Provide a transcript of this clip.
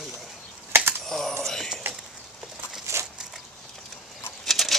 All right.